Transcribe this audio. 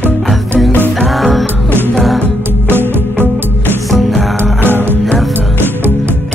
I've been found out, so now I'll never.